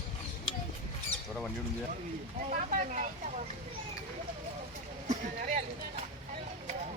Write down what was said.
வண்டி.